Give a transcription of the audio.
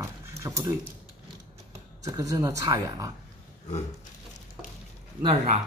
这不对，这个真的差远了。嗯。那是啥？